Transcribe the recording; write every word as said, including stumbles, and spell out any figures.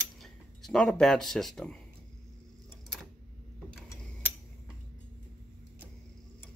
It's not a bad system.